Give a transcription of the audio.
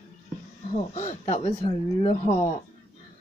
Oh, that was a lot.